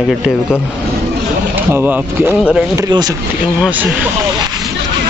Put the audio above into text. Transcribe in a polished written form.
Negative का। अब आपके अंदर एंट्री हो सकती है वहाँ से।